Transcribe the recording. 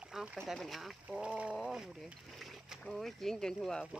เอาไปใส่บัดนี้ เอา โอ้ โหเด้ โอ้ย จิงจนทั่วพุ้น